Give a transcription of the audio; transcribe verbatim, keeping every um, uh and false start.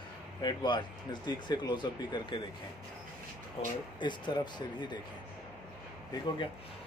Red watch नज़दीक से Closeup भी करके देखें और इस तरफ से भी देखें, ठीक हो गया।